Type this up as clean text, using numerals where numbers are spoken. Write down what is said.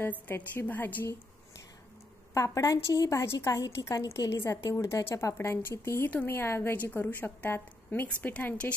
त्याची भाजी, पापडांचीही भाजी काही ठिकाणी केली जाते, उडदाच्या पापडांची, तीही तुम्ही याऐवजी करू शकतात. मिक्स पिठांचे.